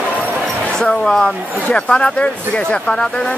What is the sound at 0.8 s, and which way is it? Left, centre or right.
Speech, centre.